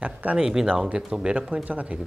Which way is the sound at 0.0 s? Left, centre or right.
Right.